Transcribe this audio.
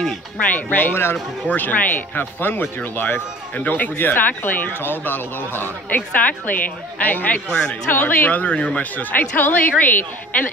Right. Blow it out of proportion. Right. Have fun with your life, and don't forget, it's all about aloha. Exactly. All over the planet. You're my brother and you're my sister. I totally agree. And